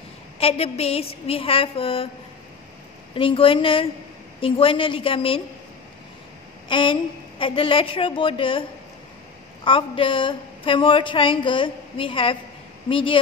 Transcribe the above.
At the base, we have a inguinal ligament, and at the lateral border of the femoral triangle, we have medial.